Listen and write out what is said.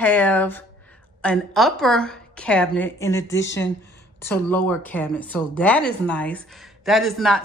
Have an upper cabinet in addition to lower cabinet. So that is nice. That is not